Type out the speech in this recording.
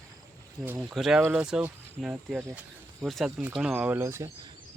તો હું ઘરે આવેલો છું ને અત્યારે વરસાદ પણ ઘણો આવેલો છે.